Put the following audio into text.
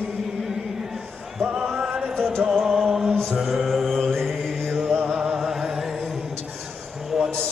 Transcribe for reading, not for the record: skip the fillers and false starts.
By the dawn's early light what